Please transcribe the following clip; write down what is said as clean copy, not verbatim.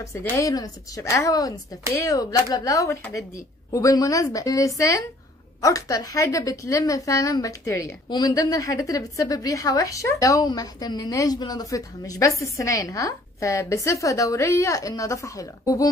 سجاير وناس بتشرب قهوة ونسكافيه و blah blah blah والحاجات دي. وبالمناسبة اللسان أكتر حاجة بتلم فعلا بكتيريا، ومن ضمن الحاجات اللي بتسبب ريحه وحشة لو ما اهتمناش بنظافتها، مش بس السنان ها، فبصفه دورية النظافة حلوة.